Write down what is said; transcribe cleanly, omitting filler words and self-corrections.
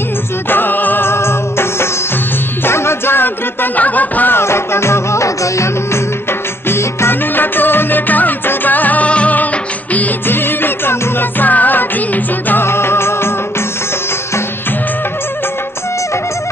జనజాగృత నవ భారత మహోదయం ఈ కనులతోనే కాంచుదా, ఈ జీవితముల సాధించుదా.